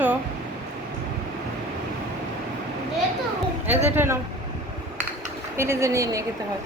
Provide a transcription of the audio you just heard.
এই যেটা নাও, ফ্রিজে নিয়ে নিয়ে খেতে হয়।